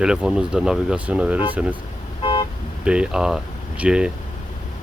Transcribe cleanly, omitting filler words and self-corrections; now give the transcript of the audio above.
Telefonunuzda navigasyona verirseniz BAC.